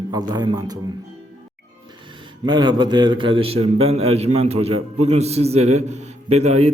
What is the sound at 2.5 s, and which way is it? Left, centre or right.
Speech, centre.